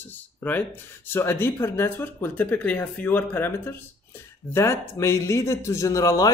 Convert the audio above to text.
Right? So a deeper network will typically have fewer parameters that may lead it to generalize.